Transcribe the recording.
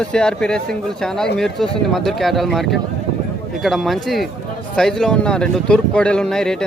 CRP racing bull channel. మీరు చూస్తుంది Maddur క్యాటల్ market. ఇక్కడ మంచి సైజులో ఉన్న రెండు తూర్పు కోడెలు ఉన్నాయి. రేట్.